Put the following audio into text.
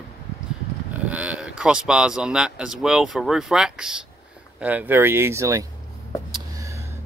Crossbars on that as well for roof racks, very easily.